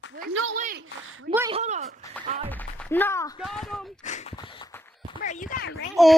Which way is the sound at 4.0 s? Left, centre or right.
Left.